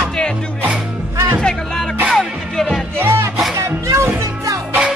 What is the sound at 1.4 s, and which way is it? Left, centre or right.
Music, centre.